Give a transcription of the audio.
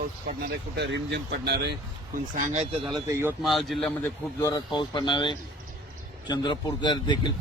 पाऊस पडणार आहे, कुठं रिमझिम पडणार आहे. पण सांगायचं झालं तर यवतमाळ जिल्ह्यामध्ये खूप जोरात पाऊस पडणार आहे. चंद्रपूरकर देखील.